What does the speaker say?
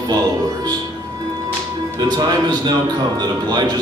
Followers. The time has now come that Ablijah